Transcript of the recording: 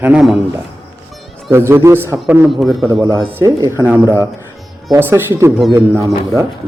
ফেনা মন্ডা। তো যদিও 56 ভোগের কথা বলা হচ্ছে, এখানে আমরা 85টি ভোগের নাম আমরা